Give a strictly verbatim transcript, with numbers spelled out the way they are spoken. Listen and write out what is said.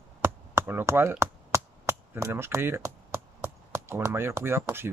Con lo cual tendremos que ir con el mayor cuidado posible.